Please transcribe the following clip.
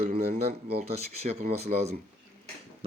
Bölümlerinden voltaj çıkışı yapılması lazım.